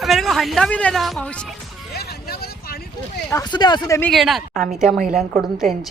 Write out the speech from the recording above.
मेरे को हंडा भी देना मावशी. असू दे, असू दे, मी घेणार. आम्ही त्या महिलांकडून त्यांची.